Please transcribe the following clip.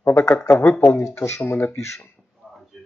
Надо как-то выполнить то, что мы напишем.